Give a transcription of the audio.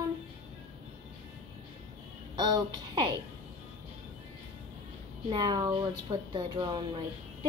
Okay. Now let's put the drone right